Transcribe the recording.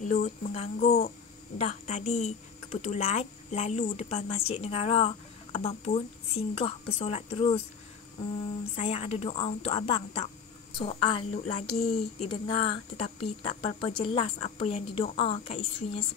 Lut mengangguk. Dah tadi, kebetulan lalu depan Masjid Negara. Abang pun singgah bersolat terus. Sayang ada doa untuk abang tak? Soal Lut lagi didengar tetapi tak berapa jelas apa yang didoakan isterinya.